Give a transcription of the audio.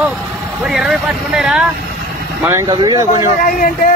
20 పట్టుకున్నారా? మనం ఇంకా వీడియో కొన్ని.